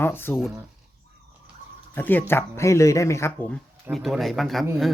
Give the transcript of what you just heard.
สูตร อาเตี้ยจับให้เลยได้ไหมครับผม มีตัวไหนบ้างครับ